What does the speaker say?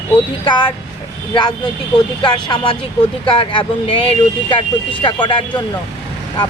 অধিকার, রাজনৈতিক অধিকার, সামাজিক অধিকার এবং ন্যায়ের অধিকার প্রতিষ্ঠা করার জন্য।